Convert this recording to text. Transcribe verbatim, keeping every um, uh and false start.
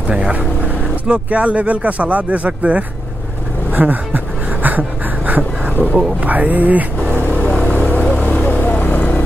यार लोग क्या लेवल का सलाह दे सकते हैं। ओ भाई।